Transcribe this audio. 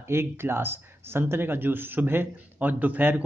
एक गिलास संतरे का जूस सुबह और दोपहर को।